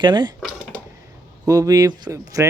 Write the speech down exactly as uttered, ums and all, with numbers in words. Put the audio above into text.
এখানে খুবই ফ্রেশ।